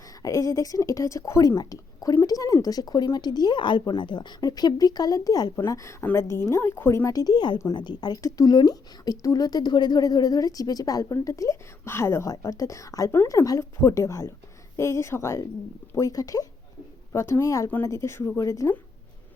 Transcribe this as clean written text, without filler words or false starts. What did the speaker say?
আর এই যে দেখছেন, এটা হচ্ছে খড়িমাটি। খড়িমাটি জানেন তো, সে খড়িমাটি দিয়ে আলপনা দেওয়া, মানে ফেব্রিক কালার দিয়ে আলপনা আমরা দিই না, ওই খড়িমাটি দিয়ে আলপনা দিই। আর একটু তুলো নিই, ওই তুলোতে ধরে ধরে ধরে ধরে চিপে চিপে আলপনাটা দিলে ভালো হয়, অর্থাৎ আলপনাটা ভালো ফোটে ভালো। তো এই যে সকাল বৈকাঠে প্রথমেই আলপনা দিতে শুরু করে দিলাম।